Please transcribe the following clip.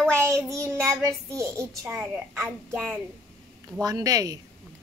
Ways, you never see each other again. One day.